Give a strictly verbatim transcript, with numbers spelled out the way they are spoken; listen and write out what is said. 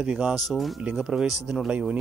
വികാസവും ലിംഗപ്രവേശനത്തിനുള്ള യോനി.